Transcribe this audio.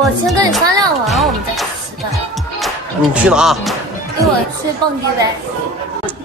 我先跟你商量完，我们再去吃饭。你去哪？一会儿去蹦迪呗。